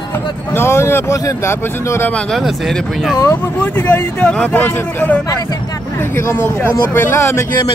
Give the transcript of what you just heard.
No, no me puedo sentar, pues estoy grabando la serie, pues ya. No, pues puedo llegar ahí te No me puedo sentar. Es que como pelada me quiere meter.